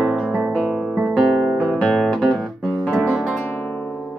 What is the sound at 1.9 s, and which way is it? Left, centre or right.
Guitar, centre.